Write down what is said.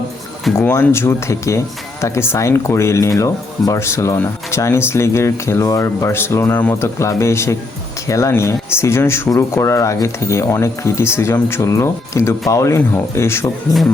গুয়ানঝু থেকে তাকে সাইন করিয়ে নিল বার্সেলোনা। চাইনিজ লিগের খেলোয়াড় বার্সেলোনার মতো ক্লাবে এসে খেলা নিয়ে সিজন শুরু করার আগে থেকে অনেক ক্রিটিসিজম চলল, কিন্তু পাউলিনহো এসব নিয়ে।